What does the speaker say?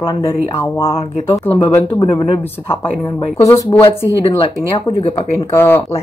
Pelan dari awal gitu, kelembaban tuh bener-bener bisa capai dengan baik. Khusus buat si Hidden Lab ini aku juga pakein ke leher.